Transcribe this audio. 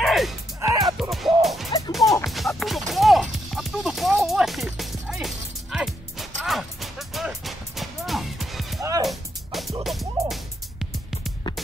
Hey, I threw the ball. Hey, come on. I threw the ball. I threw the ball away. Hey, I threw the ball.